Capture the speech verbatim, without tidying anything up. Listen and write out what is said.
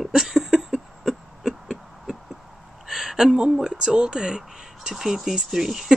And Mom works all day to feed these three.